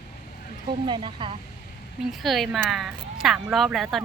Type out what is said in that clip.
เป็นทุ่งเลยนะคะ มินเคยมา3 รอบแล้วตอน